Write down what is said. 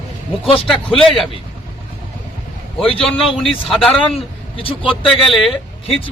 মুখোশটা খুলে যাবে। ওই জন্য উনি সাধারণ কিছু করতে গেলে খিঁচ।